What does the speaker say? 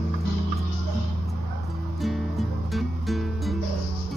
(no speech)